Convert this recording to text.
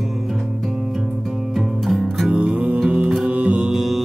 Cool.